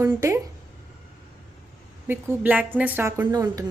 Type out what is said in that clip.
ఉంటే మీకు బ్లాక్నెస్ రాకుండా ఉంటుంది.